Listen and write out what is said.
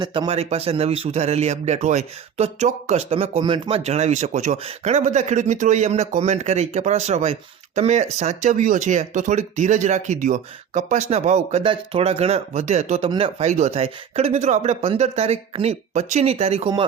તમારી પાસે નવી સુધારેલી અપડેટ હોય તો ચોક્કસ તમે કોમેન્ટમાં જણાવી શકો છો. ઘણા બધા ખેડૂત મિત્રોએ અમને કોમેન્ટ કરી કે પરાશરાભાઈ, તમે સાચવ્યો છે તો થોડીક ધીરજ રાખી દો, કપાસના ભાવ કદાચ થોડા ઘણા વધે તો તમને ફાયદો થાય. ખેડૂત મિત્રો, આપણે 15 તારીખની પછીની તારીખોમાં.